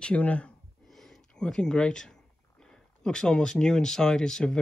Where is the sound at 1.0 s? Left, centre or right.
Centre.